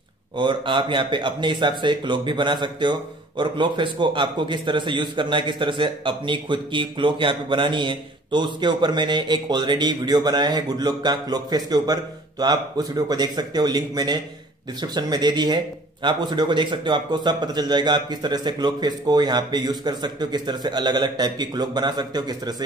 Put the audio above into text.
और आप यहाँ पे अपने हिसाब से क्लॉक भी बना सकते हो। और क्लॉक फेस को आपको किस तरह से यूज करना है, किस तरह से अपनी खुद की क्लॉक यहाँ पे बनानी है, तो उसके ऊपर मैंने एक ऑलरेडी वीडियो बनाया है गुड लुक का क्लॉक फेस के ऊपर, तो आप उस वीडियो को देख सकते हो। लिंक मैंने डिस्क्रिप्शन में दे दी है, आप उस वीडियो को देख सकते हो, आपको सब पता चल जाएगा आप किस तरह से क्लॉक फेस को यहाँ पे यूज कर सकते हो, किस तरह से अलग अलग टाइप की क्लॉक बना सकते हो, किस तरह से।